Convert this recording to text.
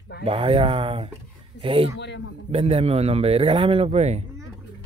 Vaya. Hey, véndeme un nombre. Regálamelo, pues.